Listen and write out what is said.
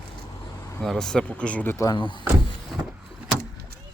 Зараз все покажу детально.